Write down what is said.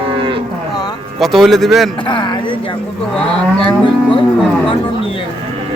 কত হইলে দিবেন? আরে দেখো তো, 55 নিয়ে।